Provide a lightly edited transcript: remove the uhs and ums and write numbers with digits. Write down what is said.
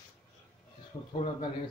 इसको थोड़ा पहले।